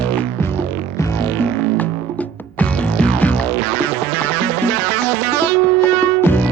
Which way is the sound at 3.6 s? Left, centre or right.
Left.